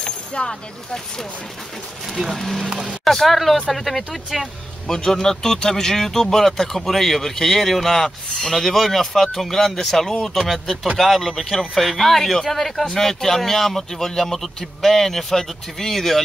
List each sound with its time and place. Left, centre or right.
0.0 s a sound: left
2.2 s a man's voice: centre
2.6 s speech: right
3.1 s a man's voice: centre
4.8 s a man's voice: centre
8.7 s a man's voice: centre